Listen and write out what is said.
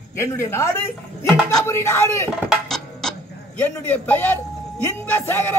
என்னுடைய நாடு இன்பபுரி நாடு. என்னுடைய பெயர் இன்பசேகர.